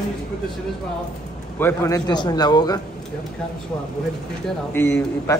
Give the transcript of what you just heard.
Put this in his mouth. Puedes ponerte eso en la boca. Yep, cotton swab. Go ahead and take that out. Y.